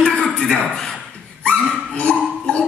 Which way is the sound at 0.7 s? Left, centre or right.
Centre.